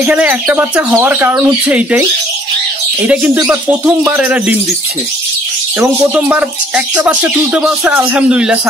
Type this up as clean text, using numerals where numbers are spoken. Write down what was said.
এখানে একটা বাচ্চা হওয়ার কারণ হচ্ছে এইটাই, এটা কিন্তু এবার প্রথমবার এরা ডিম দিচ্ছে এবং প্রথমবার একটা বাচ্চা তুলতে পারছে, আলহামদুলিল্লাহ।